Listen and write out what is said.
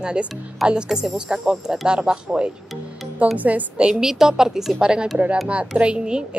A los que se busca contratar bajo ello. Entonces, te invito a participar en el programa Training.